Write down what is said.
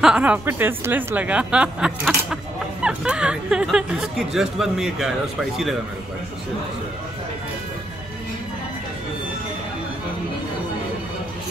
और आपको टेस्टलेस लगा। इसके जस्ट बाद मैं ये खाया था, स्पाइसी लगा मेरे को।